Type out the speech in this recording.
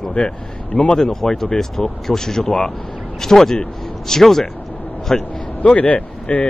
ので、今までのホワイトベースと教習所とは一味違うぜ。はい。というわけで、